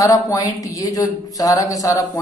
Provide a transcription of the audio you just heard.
सारा पॉइंट, ये जो सारा का सारा।